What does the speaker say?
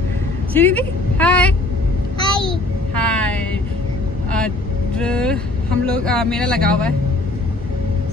श्रीनिधि हाय हाय हाय। और हम लोग मेला लगा हुआ है।